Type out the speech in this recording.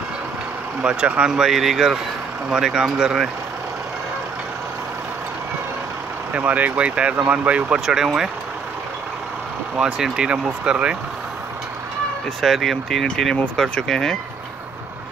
बादशाह खान भाई रीगर हमारे काम कर रहे हैं। हमारे एक भाई ताहिर ज़मान भाई ऊपर चढ़े हुए हैं, वहाँ से एंटीना मूव कर रहे हैं। इस साइड हम 3 एंटीने मूव कर चुके हैं।